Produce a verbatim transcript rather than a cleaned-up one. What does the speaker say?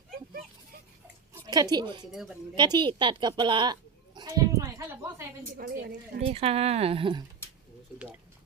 กะทิ กะทิตัดกับปลาร้า ถ้ายังหน่อยค่ะระบบใส่เป็นสิบเปอร์เซ็นต์ สวัสดีค่ะ สุดยอด